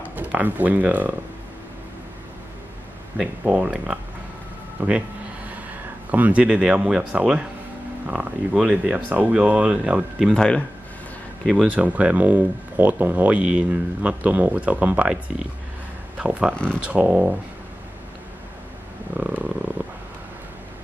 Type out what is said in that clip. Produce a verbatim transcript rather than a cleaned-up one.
版本嘅寧波靈啦。OK，咁唔知你哋有冇入手呢？啊，如果你哋入手咗，又點睇呢？基本上佢係冇可動可言，乜都冇，就咁擺置。頭髮唔錯，呃。